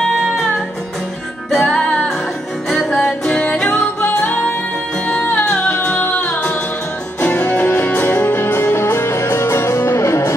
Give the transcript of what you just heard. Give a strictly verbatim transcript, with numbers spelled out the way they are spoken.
Да, это не любовь.